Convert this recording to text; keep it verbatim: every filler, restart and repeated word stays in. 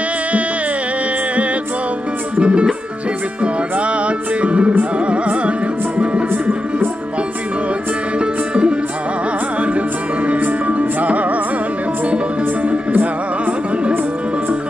গৌ জীব তরাতে জানবো, পাপি হতে জানবো, জানবো, জানবো।